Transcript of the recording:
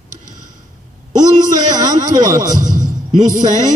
Unsere Antwort muss sein,